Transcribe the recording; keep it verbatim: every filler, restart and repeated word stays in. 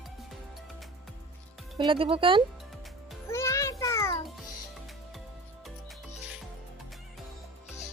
খুলে দিব কেন? খুলে দাও।